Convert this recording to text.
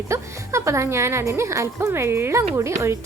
അപ്പോൾ ഞാൻ അതിന് അല്പം വെള്ളം കൂടി ഒഴിച്ച്.